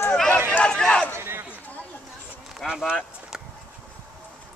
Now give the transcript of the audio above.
Come on, bot.